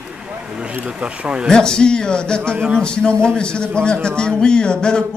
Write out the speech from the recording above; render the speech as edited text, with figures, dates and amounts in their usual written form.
Le Gilles Tachon, Merci d'être venus aussi nombreux, messieurs de première catégorie. Belle.